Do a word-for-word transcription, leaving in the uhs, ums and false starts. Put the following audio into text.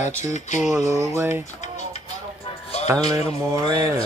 To pull away a little more.